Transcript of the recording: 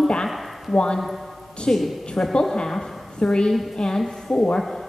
Back, 1, 2, triple half, 3 and 4.